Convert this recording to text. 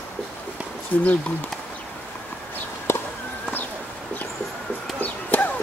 7-1.